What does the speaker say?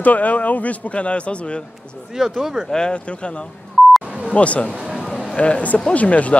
Então, é um vídeo pro canal, é só zoeira. Você é youtuber? É, tem um canal. Moça, você pode me ajudar?